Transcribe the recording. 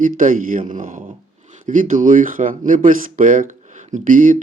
І таємного, від лиха, небезпек, бід.